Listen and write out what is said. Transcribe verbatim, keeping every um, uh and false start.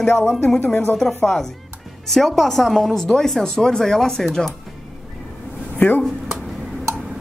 A lâmpada e muito menos a outra fase. Se eu passar a mão nos dois sensores, aí ela acende, ó. Viu?